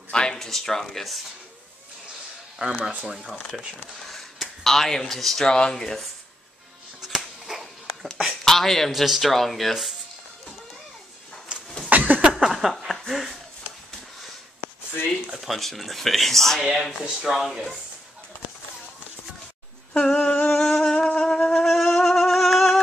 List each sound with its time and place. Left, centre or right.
0.1 s speech: centre
2.7 s speech: right
4.1 s speech: centre
7.0 s music: centre
8.0 s a sound: centre
8.5 s speech: centre
11.5 s a sound: centre
11.9 s a sound: right
12.4 s a sound: centre
15.3 s speech: centre
19.9 s humming: centre
20.5 s music: centre